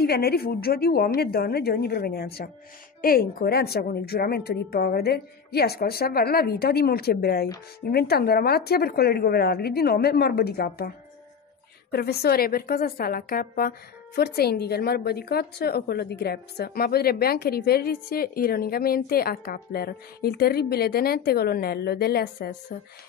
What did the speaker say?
Divenne rifugio di uomini e donne di ogni provenienza e, in coerenza con il giuramento di Ippocrate, riescono a salvare la vita di molti ebrei, inventando la malattia per quale ricoverarli, di nome morbo di K. Professore, per cosa sta la K? Forse indica il morbo di Koch o quello di Krebs, ma potrebbe anche riferirsi ironicamente a Kappler, il terribile tenente colonnello delle SS.